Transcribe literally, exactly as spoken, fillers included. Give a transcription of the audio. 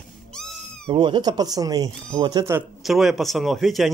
Вот, это пацаны. Вот, это трое пацанов. Видите, они.